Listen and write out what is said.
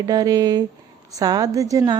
ڈرے۔ سادھ جنا۔